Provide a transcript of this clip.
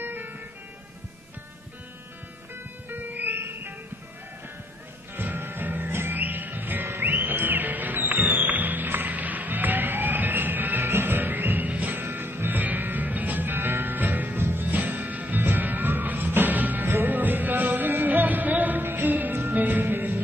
(no speech)